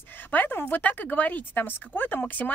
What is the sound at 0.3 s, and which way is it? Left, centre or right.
Speech, left.